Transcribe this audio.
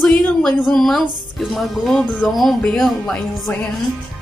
Laziness, is my good zombie lazy.